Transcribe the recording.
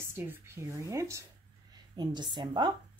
Festive period in December.